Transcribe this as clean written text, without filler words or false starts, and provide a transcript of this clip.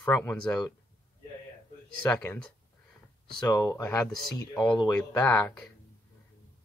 Front ones out second. So I had the seat all the way back.